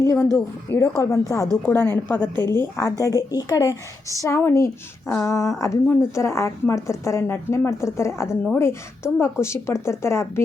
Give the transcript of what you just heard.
ಇಲ್ಲಿ ಒಂದು video call ಬಂತ, ಅದು ಕೂಡ ನೆನಪಾಗುತ್ತೆ ಇಲ್ಲಿ ಆದ್ಯಾಗೆ. ಈ ಕಡೆ ಶ್ರಾವಣಿ ಅಭಿಮನ್ಯು ಥರ ಆ್ಯಕ್ಟ್ ಮಾಡ್ತಿರ್ತಾರೆ, ನಟನೆ ಮಾಡ್ತಿರ್ತಾರೆ. ಅದನ್ನು ನೋಡಿ ತುಂಬ ಖುಷಿ ಪಡ್ತಿರ್ತಾರೆ ಅಬ್ಬಿ.